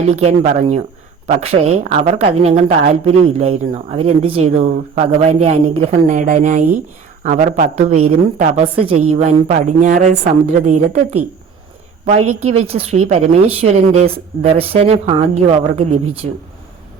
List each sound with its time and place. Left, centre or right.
0.1 s speech: right